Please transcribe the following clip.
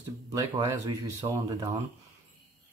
The black wires which we saw on the down.